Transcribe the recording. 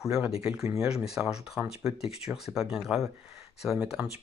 Couleurs et des quelques nuages, mais ça rajoutera un petit peu de texture, c'est pas bien grave. Ça va mettre un petit